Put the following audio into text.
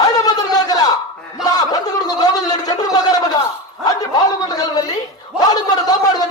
ఆయన మంత్రి దగ్గర నా పెద్ద కొడుకు గోవిందుడు చంద్ర ప్రకారముగా అన్ని పాలుగుండగలు వెళ్ళి వాడు కూడా తోపాడు.